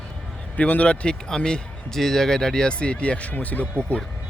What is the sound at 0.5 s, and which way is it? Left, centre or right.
A man's voice, left.